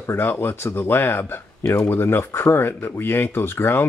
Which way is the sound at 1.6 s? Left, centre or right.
Left.